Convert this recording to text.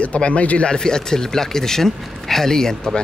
طبعا ما يجي الا على فئة ال Black Edition حاليا. طبعا.